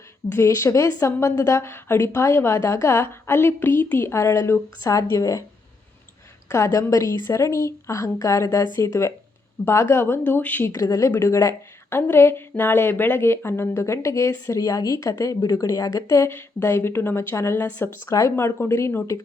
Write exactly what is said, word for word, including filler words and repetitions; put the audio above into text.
ದ್ವೇಷವೇ ಸಂಬಂಧದ ಅಡಿಪಾಯವಾದಾಗ ಅಲ್ಲಿ ಪ್ರೀತಿ ಅರಳಲು ಸಾಧ್ಯವೇ? ಕಾದಂಬರಿ ಸರಣಿ ಅಹಂಕಾರದ ಸೇತುವೆ ಭಾಗ ಒಂದು ಶೀಘ್ರದಲ್ಲೇ ಬಿಡುಗಡೆ. ಅಂದರೆ ನಾಳೆ ಬೆಳಗ್ಗೆ ಹನ್ನೊಂದು ಗಂಟೆಗೆ ಸರಿಯಾಗಿ ಕತೆ ಬಿಡುಗಡೆಯಾಗತ್ತೆ. ದಯವಿಟ್ಟು ನಮ್ಮ ಚಾನಲ್ನ ಸಬ್ಸ್ಕ್ರೈಬ್ ಮಾಡ್ಕೊಂಡಿರಿ, ನೋಟಿಫಿಕೇಶನ್.